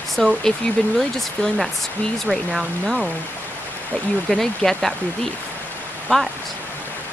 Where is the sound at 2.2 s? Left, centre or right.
Centre.